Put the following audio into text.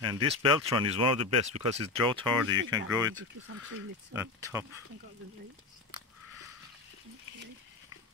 And this Beltran is one of the best because it's drought hardy. You can grow it at top.